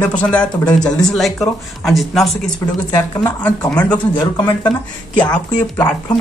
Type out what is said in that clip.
Video पसंद आया तो वीडियो को जल्दी से लाइक करो और जितना हो सके इस वीडियो को शेयर करना और कमेंट बॉक्स में जरूर कमेंट करना कि आपको ये प्लेटफॉर्म।